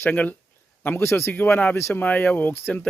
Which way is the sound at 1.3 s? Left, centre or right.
Left.